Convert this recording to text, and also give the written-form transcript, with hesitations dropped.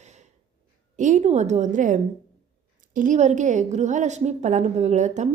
ಏನು ಅದು ಅಂದರೆ, ಇಲ್ಲಿವರೆಗೆ ಗೃಹಲಕ್ಷ್ಮಿ ಫಲಾನುಭವಿಗಳ ತಮ್ಮ